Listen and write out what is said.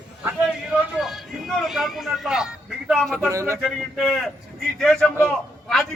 అదే ఈ రోజు హిందువులు కాకుండా మిగతా మతస్థులకు జరిగింటే ఈ దేశంలో రాజకీయ.